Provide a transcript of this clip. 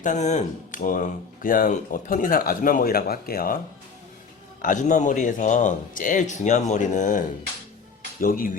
일단은 그냥 편의상 아줌마 머리라고 할게요. 아줌마 머리에서 제일 중요한 머리는 여기.